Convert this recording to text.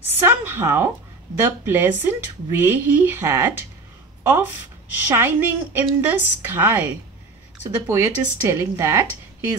Somehow the pleasant way he had of shining in the sky. So the poet is telling that he